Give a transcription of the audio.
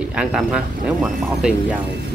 An tâm ha, nếu mà bỏ tiền vào.